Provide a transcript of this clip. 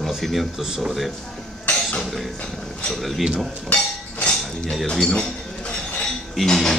Conocimientos sobre el vino, ¿no? La viña y el vino. Y